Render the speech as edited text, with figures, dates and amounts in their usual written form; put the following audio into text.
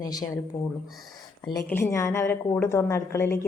ശേഷമേ അവർ പോവുള്ളൂ. അല്ലെങ്കിൽ ഞാൻ അവരെ കൂട് തുറന്ന് അടുക്കളയിലേക്ക്.